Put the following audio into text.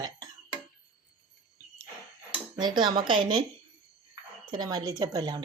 എന്നിട്ട് നമുക്കതിന് ചില മല്ലിച്ചപ്പെല്ലാം.